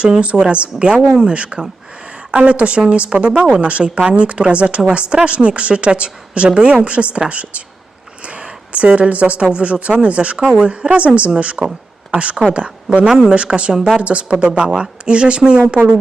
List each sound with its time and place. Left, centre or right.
0.4 s a woman's voice: right
1.0 s a woman's voice: centre
3.6 s a woman's voice: right
10.3 s a woman's voice: centre
10.6 s a woman's voice: right
13.1 s a woman's voice: centre
13.3 s a woman's voice: right
13.7 s speech: centre
14.0 s a woman's voice: right